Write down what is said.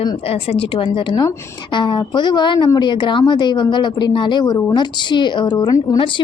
செஞ்சுட்டு வந்திருந்தோம். பொதுவாக நம்முடைய கிராம தெய்வங்கள் அப்படின்னாலே ஒரு உணர்ச்சி.